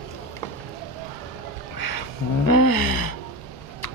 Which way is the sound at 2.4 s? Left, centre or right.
Left.